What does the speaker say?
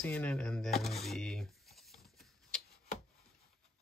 Seeing it, and then the